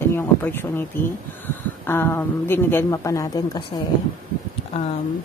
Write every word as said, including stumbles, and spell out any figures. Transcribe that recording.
Yung opportunity. Um, dinidedma pa natin kasi um,